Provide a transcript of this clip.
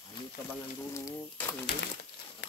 Ini tebangan dulu ini.